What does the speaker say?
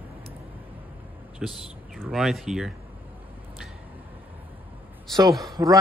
Just right here. So right.